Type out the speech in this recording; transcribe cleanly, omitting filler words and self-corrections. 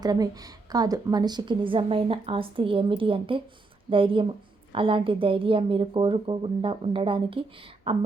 మాత్రమే కాదు, మనిషికి నిజమైన ఆస్తి ఏమిటి అంటే ధైర్యము. అలాంటి ధైర్యం మీరు కోరుకోకుండా ఉండడానికి అమ్మ.